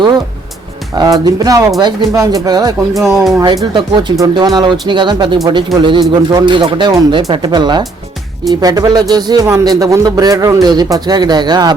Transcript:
దింపినా ఒక బ్యాచ్ దింపామని చెప్పా కదా, కొంచెం హైట్లు తక్కువ వచ్చింది, 21 అలా వచ్చినాయి కదా అని పెద్దగా పట్టించుకోలేదు. ఇది కొంచెం చూడండి, ఇది ఒకటే ఉంది పెట్టపిల్ల. ఈ పెట్టపిల్ల వచ్చేసి మనది ఇంతకుముందు బ్రేడర్ ఉండేది పచ్చకాకి డేగ. ఆ